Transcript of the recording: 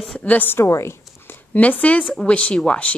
The story, Mrs. Wishee Washee.